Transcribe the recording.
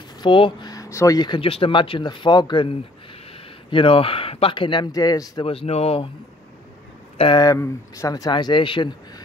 4, so you can just imagine the fog. And you know, back in them days there was no sanitisation.